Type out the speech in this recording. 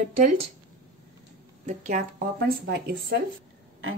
Tilt, the cap opens by itself and